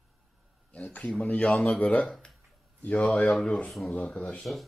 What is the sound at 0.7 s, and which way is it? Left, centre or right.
Speech, left.